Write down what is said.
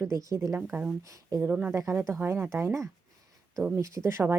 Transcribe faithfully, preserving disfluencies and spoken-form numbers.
দেখিয়ে দিলাম, কারণ এগুলো না দেখালে তো হয় না, তাই না? তো মিষ্টি তো সবার।